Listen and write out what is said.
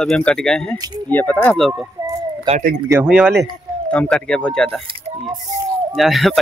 अभी हम कट गए हैं, ये पता है आप लोगों को, काटे गेहूँ ये वाले, तो हम कट गए बहुत ज़्यादा। ये।